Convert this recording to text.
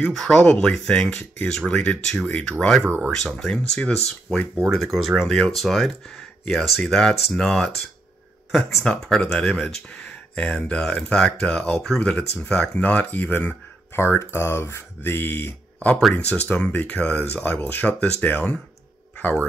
You probably think is related to a driver or something. See this white border that goes around the outside? Yeah, see, that's not part of that image. And in fact, I'll prove that it's in fact not even part of the operating system because I will shut this down, power.